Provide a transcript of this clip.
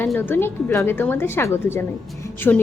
নতুন একটি ব্লগে তোমাদের স্বাগত জানাই। শনি।